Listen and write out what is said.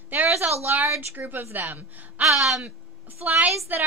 There is a large group of them. Flies that